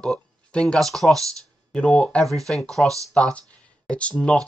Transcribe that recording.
But fingers crossed, you know, everything crossed that it's not.